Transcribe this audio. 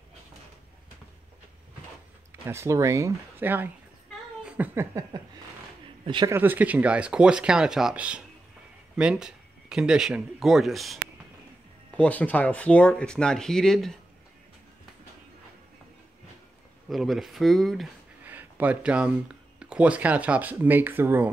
That's Lorraine. Say hi. Hi. And check out this kitchen, guys. Quartz countertops. Mint condition. Gorgeous. Porcelain tile floor. It's not heated. A little bit of food. But quartz countertops make the room.